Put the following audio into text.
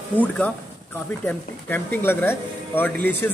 Food का, काफ़ी tempting लग रहा है और डिलीशियस।